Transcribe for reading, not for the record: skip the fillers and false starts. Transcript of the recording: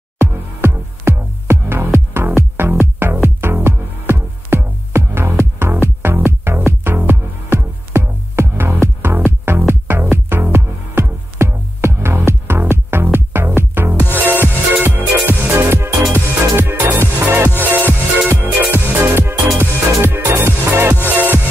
(no speech)